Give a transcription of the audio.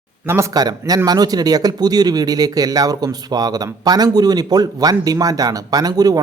നമസ്കാരം, ഞാൻ മനോജ് നെടിയാക്കൽ. പുതിയൊരു വീഡിയോയിലേക്ക് എല്ലാവർക്കും സ്വാഗതം. പനങ്കുരുവിനിപ്പോൾ വൻ ഡിമാൻഡാണ്. പനങ്കുരു.